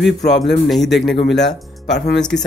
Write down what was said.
भी प्रॉब्लम नहीं देखने को मिला। परफॉर्मेंस की।